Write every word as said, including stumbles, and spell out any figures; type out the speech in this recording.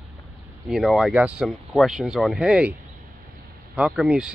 You know, I got some questions on, hey, how come you